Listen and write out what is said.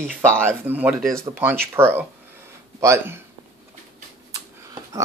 P5 than what it is the Punch Pro. But